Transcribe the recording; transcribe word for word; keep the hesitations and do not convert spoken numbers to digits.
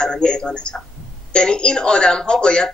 عدالتم. یعنی این آدم ها باید.